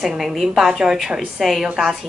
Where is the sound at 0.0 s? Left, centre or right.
Centre.